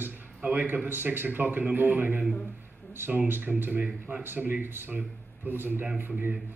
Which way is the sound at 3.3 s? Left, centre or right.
Right.